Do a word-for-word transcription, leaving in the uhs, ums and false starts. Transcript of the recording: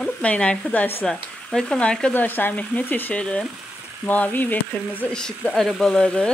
Unutmayın arkadaşlar. Bakın arkadaşlar, Mehmet Yaşar'ın mavi ve kırmızı ışıklı arabaları.